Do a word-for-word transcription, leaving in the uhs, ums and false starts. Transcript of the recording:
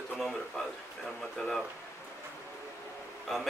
Tu nombre, Padre. Mi alma te alaba. Amén.